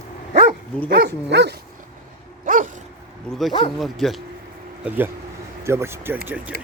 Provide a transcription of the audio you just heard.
Burada kim var? Burada kim var? Gel. Hadi gel. Gel bakayım, gel gel gel.